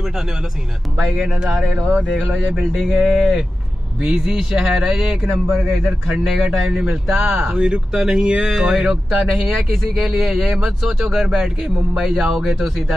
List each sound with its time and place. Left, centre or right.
0.9 s speech: centre
1.2 s speech: centre
6.2 s speech: centre; by 8.5 s right
8.5 s speech: right
8.8 s speech: centre